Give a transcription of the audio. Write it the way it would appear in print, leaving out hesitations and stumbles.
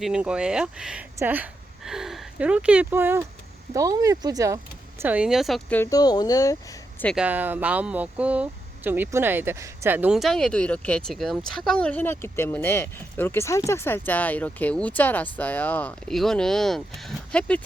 드리는 거예요. 자, 이렇게 예뻐요. 너무 예쁘죠? 저 이 녀석들도 오늘 제가 마음 먹고 좀 이쁜 아이들. 자, 농장에도 이렇게 지금 차광을 해놨기 때문에 이렇게 살짝살짝 이렇게 웃자랐어요. 이거는 햇빛.